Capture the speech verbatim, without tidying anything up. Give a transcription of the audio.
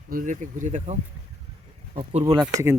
বন্ধুদেরকে ঘুরে দেখাও, অপূর্ব লাগছে কিন্তু।